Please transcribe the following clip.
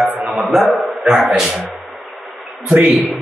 मतलब राख्दैन। 3।